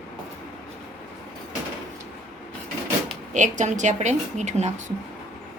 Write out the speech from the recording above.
1 ચમચી આપણે મીઠું નાખશું.